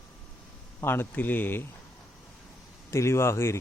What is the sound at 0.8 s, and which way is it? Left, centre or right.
Speech, left.